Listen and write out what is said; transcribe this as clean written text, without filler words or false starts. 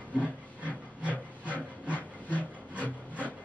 (no speech)